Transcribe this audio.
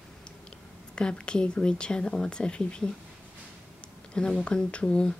Skype, Kik, WeChat, WhatsApp, and welcome to.